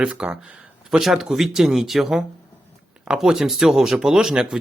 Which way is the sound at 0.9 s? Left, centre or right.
Centre.